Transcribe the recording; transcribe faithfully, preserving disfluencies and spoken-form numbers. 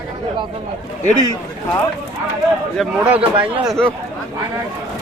এডি হ্যাঁ, যে মোটা বাইং আছে।